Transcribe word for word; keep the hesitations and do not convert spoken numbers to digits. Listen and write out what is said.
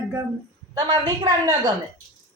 ગમે. તમારા દીકરાને ન ગમે.